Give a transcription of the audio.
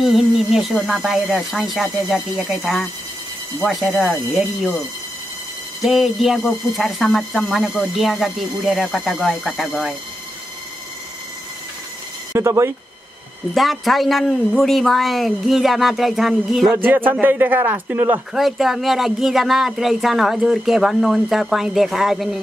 हिँड्ने मेसो नपाएर सैँसाते जति एकै ठाउँ बसेर हेरियो। त्यही डियाको पुछार समात्छौँ भनेको डिया जति उडेर कता गए कता गए। तपाईँ दाँत छैनन्, बुढी भए, गिजा मात्रै छन्। गिजा जे छन् त्यही देखाएर हाँस्दिनु ल। खै त मेरा गिजा मात्रै छन् हजुर, के भन्नुहुन्छ कहीँ देखाए पनि।